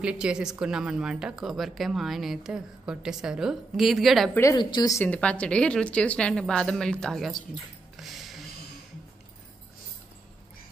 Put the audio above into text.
Complete చేసేసుకున్నాం అనమాట. కొబ్బరికాయ మా ఆయన అయితే కొట్టేశారు. గీతగడు అప్పుడే రుచి చూసింది పచ్చడి, రుచి చూసిన బాదం మిల్క్ తాగేస్తుంది.